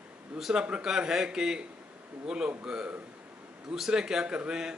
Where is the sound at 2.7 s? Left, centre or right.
Centre.